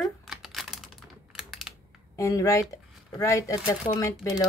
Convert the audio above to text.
And write at the comment below.